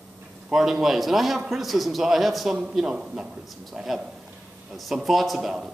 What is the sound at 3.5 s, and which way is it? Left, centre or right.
A man's voice, centre.